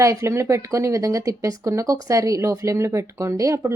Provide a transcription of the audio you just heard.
High ఫ్లేమ్లో పెట్టుకొని ఈ విధంగా తిప్పేసుకున్నాక ఒకసారి లో ఫ్లేమ్లో పెట్టుకోండి. అప్పుడు